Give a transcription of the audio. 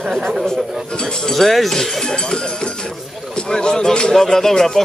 Że jeździ. Dobra, dobra.